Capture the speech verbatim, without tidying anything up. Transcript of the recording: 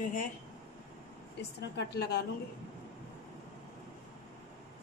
जो है इस तरह कट लगा लूँगी।